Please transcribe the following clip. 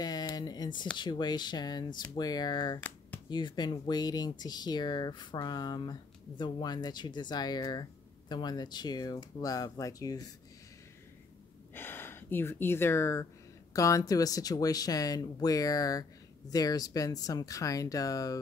Been in situations where you've been waiting to hear from the one that you desire, the one that you love. Like you've either gone through a situation where there's been some kind of